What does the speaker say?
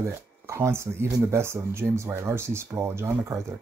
They constantly, even the best of them, James White, R.C. Sproul, John MacArthur.